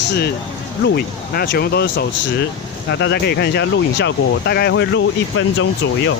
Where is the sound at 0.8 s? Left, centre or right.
Left.